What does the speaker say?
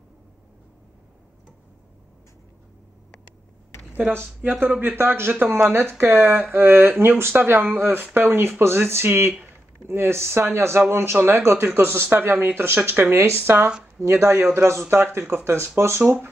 I teraz ja to robię tak, że tą manetkę nie ustawiam w pełni w pozycji ssania załączonego, tylko zostawiam jej troszeczkę miejsca. Nie daję od razu tak, tylko w ten sposób.